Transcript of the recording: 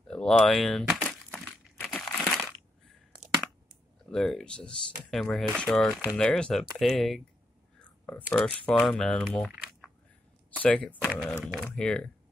A lion. There's this hammerhead shark, and there's a pig. Our first farm animal. Second farm animal here.